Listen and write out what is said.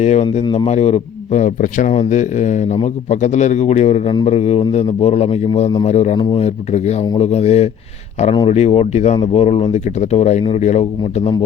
வந்து இந்த மாதிரி ஒரு பிரச்சனை வந்து நமக்கு பக்கத்தில் இருக்கக்கூடிய ஒரு நண்பருக்கு வந்து அந்த போர்வெல் அமைக்கும் போது அந்த மாதிரி ஒரு அனுபவம் ஏற்பட்டிருக்கு. அவங்களுக்கும் அதே 600 அடி ஓட்டி தான் அந்த போர்வெல் வந்து கிட்டத்தட்ட ஒரு 500 அடி அளவுக்கு மட்டும்தான்.